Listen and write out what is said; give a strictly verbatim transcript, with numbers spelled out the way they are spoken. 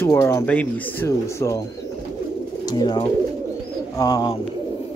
Two are um, babies too, so you know. Um.